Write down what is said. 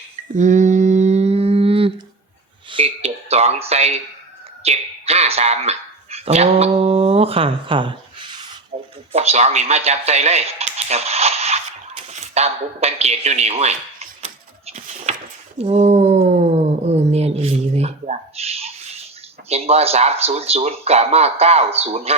อืม คือ 72 ใส่ 753 อ่ะ โอ้ ค่ะ ค่ะ กับ 2 นี่มาจับใส่เลยครับ ตามผมสังเกตอยู่นี่ห้วย โอ้ เออ แม่นอีหลีเว้ย เห็นว่า 300 กับมา 905